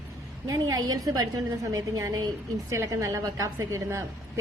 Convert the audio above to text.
ഞാൻ ഈ IELTS പഠിച്ചുകൊണ്ടിരുന്ന സമയത്ത് ഞാൻ ഇൻസ്റ്റയിലൊക്കെ നല്ല വൊക്കാബ്സ് ഒക്കെ ഇടുന്ന.